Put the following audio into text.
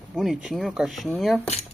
Bonitinho, caixinha.